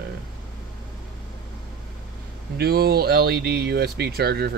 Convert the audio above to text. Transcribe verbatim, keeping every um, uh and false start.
Dual L E D U S B charger for